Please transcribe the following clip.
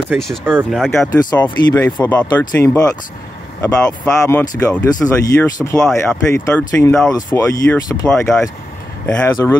Cementitious earth. Now I got this off eBay for about 13 bucks about 5 months ago. This is a year supply. I paid $13 for a year supply, guys. It has a really